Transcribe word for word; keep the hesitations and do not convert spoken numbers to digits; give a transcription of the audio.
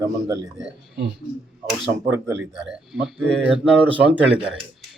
ಗಮನದಲ್ಲಿದೆ, ಅವ್ರ ಸಂಪರ್ಕದಲ್ಲಿದ್ದಾರೆ. ಮತ್ತು ಯತ್ನಾಳ್ ಅವರು ಸ್ವಂತ ಹೇಳಿದ್ದಾರೆ.